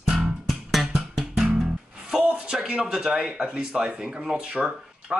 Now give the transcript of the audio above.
Fourth check-in of the day, at least I think, I'm not sure.